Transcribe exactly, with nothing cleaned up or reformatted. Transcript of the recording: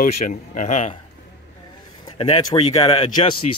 Motion. Uh-huh. And that's where you gotta adjust these.